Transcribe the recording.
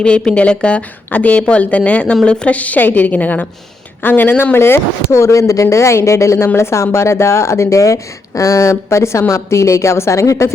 വേപ്പിന്റെ ഇലയൊക്കെ അതേപോലെ തന്നെ നമ്മൾ ഫ്രഷ് ആയിട്ടിരിക്കുന്ന കാണാം. അങ്ങനെ നമ്മൾ ചോറ് വെന്തിട്ടുണ്ട്. അതിന്റെ ഇടയിൽ നമ്മൾ സാമ്പാർ അതാ അതിന്റെ പരിസമാപ്തിയിലേക്ക് അവസാന ഘട്ടത്തിൽ.